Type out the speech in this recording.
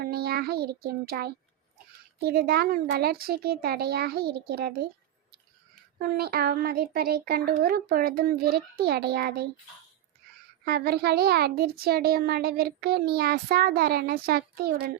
துணையாக இருக்கின்றாய். இதுதான் உன் வளர்ச்சிக்கு தடையாக இருக்கிறது. உன்னை அவமதிப்பதைக் கண்டு ஒரு பொழுதும் விரக்தி அடையாதே. அவர்களே அதிர்ச்சி அடையும் அளவிற்கு நீ அசாதாரண சக்தியுடன்.